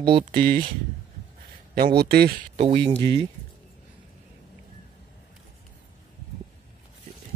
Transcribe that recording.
Putih, yang putih tuwinggi.